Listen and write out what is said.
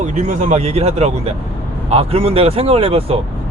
이러면서 막 얘기를 하더라고. 근데 아, 그러면 내가 생각을 해봤어.